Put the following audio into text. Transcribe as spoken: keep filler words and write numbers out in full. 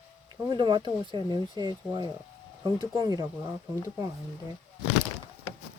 경희도 맡아보세요. 냄새 좋아요. 병뚜껑이라고요? 병뚜껑 아닌데.